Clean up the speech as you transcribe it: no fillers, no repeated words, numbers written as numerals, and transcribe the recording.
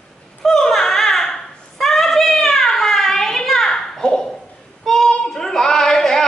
驸马，洒家来了。哦，公子来。